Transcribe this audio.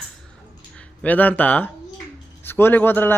ವೇದಾಂತ ಸ್ಕೂಲಿಗೆ ಹೋದ್ರಲ್ಲ.